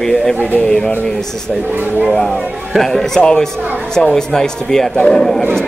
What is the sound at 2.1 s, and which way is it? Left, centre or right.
Speech, centre.